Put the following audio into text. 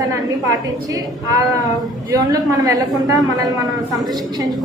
అన్ని పాటించి ఆ జోన్లోకి మనం వెళ్లకుండా మనల్ని మనం సంరక్షించుకోవాలి.